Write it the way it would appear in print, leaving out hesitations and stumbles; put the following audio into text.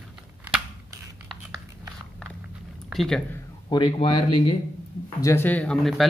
ठीक है। और एक वायर लेंगे, जैसे हमने पहले।